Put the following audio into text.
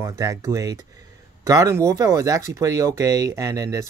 Weren't that great. Garden Warfare was actually pretty okay, and then this